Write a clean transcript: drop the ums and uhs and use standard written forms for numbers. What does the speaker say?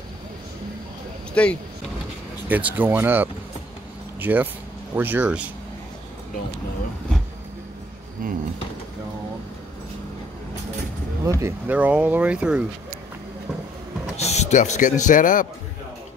Stay. It's going up. Jeff, where's yours? Don't know. Gone. Looky, they're all the way through. Stuff's getting set up.